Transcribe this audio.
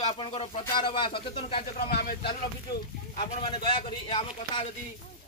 ଆପଣଙ୍କର ପ୍ରଚାର ବା ସଚେତନ କାର୍ଯ୍ୟକ୍ରମ ଆମେ ଚାଲୁ ରଖିଛୁ। ଆପଣମାନେ ଦୟାକରି ଆମ କଥା ଯଦି।